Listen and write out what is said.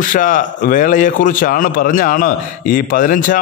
വേളയെക്കുറിച്ചാണ് പറഞ്ഞാണ് ഈ 15-ാം.